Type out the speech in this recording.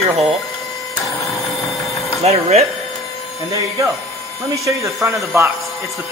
Your hole, let it rip, and there you go. Let me show you the front of the box. It's the